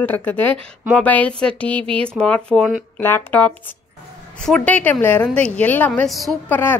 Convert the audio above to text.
இருக்குது. Mobiles, TV, smart phone, laptops, food ஐட்டம்ல இருந்து எல்லாமே சூப்பராக.